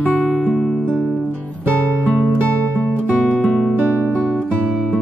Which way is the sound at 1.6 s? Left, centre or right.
Right.